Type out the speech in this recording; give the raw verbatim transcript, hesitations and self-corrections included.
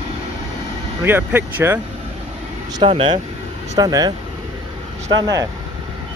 I'm gonna get a picture. Stand there. Stand there. Stand there.